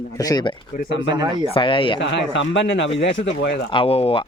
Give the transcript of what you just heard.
കൃഷി ചെയ്യുന്നത്. ഒരു സമ്പന്നനാ. സഹായിയാ. സമ്പന്നനാ, വിദേശത്ത് പോയതാ. ആ, ഓ.